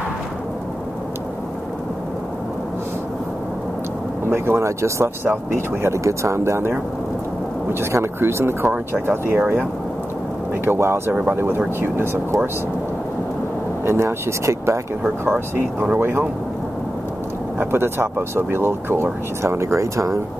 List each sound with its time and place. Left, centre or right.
4.3 s speech: right
7.8 s speech: right
10.6 s speech: right
13.8 s speech: right
15.2 s speech: right
17.6 s speech: right